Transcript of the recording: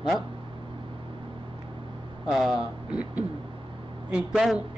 Né? Então,